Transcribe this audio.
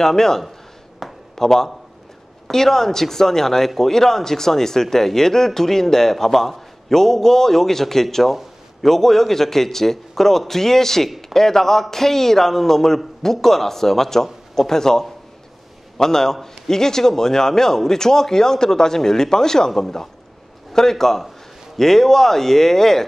하면 봐봐. 이러한 직선이 하나 있고 이러한 직선이 있을 때 얘들 둘인데 봐봐. 요거 여기 적혀있죠. 요거 여기 적혀있지. 그리고 뒤에 식에다가 K라는 놈을 묶어놨어요. 맞죠? 곱해서. 맞나요? 이게 지금 뭐냐면 우리 중학교 2학년 때로 따지면 연립방정식 한 겁니다. 그러니까 얘와 얘의